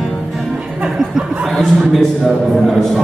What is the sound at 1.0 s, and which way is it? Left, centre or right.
Chuckle, centre.